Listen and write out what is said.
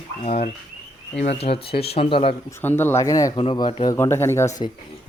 আর এইমাত্র হচ্ছে সন্ধ্যা লাগে না এখনও, বাট ঘন্টাখানিক আছে।